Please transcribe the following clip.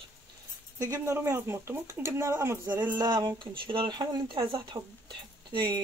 دي جبنه رومي هتمط، ممكن جبنه بقى موتزاريلا، ممكن شيدر، الحاجة اللي انت عايزاها تحطي.